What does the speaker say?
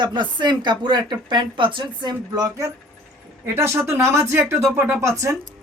আপনার সেম কাপড়ের একটা প্যান্ট পাচ্ছেন, সেম ব্লকের। এটার সাথে নামাজি একটা দোপাট্টা পাচ্ছেন।